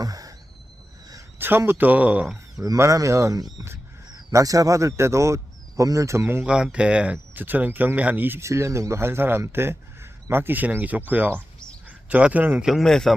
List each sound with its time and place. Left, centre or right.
0.0 s wheeze: right
1.4 s speech: right
2.6 s speech: right
6.4 s speech: centre
8.4 s speech: right
12.6 s speech: centre